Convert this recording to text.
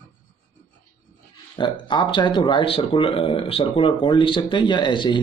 आप चाहे तो right circular cone लिख सकते हैं या ऐसे ही।